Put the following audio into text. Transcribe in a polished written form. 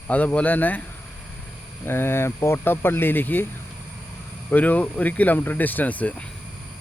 അതുപോലെ തന്നെ പോട്ടപ്പള്ളിയിലേക്ക് ഒരു കിലോമീറ്റർ ഡിസ്റ്റൻസ്.